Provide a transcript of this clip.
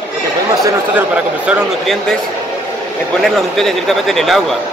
Lo que podemos hacer nosotros para compensar los nutrientes es poner los nutrientes directamente en el agua.